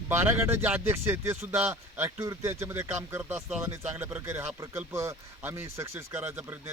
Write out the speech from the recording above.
12 गटाचे अध्यक्ष आहेत, ते सुद्धा ॲक्टिव्हरित्या याच्यामध्ये काम करत असतात आणि चांगल्या प्रकारे हा प्रकल्प आम्ही सक्सेस करायचा प्रयत्न.